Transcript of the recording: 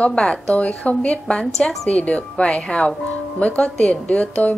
Có bà tôi không biết bán chác gì được vài hào mới có tiền đưa tôi.